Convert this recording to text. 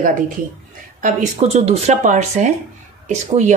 लगा दी थी। अब इसको जो दूसरा पार्ट्स है इसको।